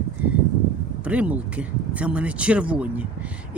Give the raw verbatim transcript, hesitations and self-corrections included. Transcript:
Примулки, це в мене червоні.